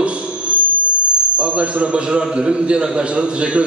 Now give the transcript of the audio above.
Arkadaşlara başarılar dilerim. Diğer arkadaşlara da teşekkür ederim.